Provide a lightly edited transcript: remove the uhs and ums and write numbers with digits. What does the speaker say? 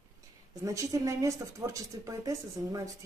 Значительное место в творчестве поэтессы занимают стихи.